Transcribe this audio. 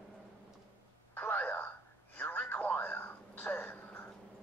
Player, you require 10.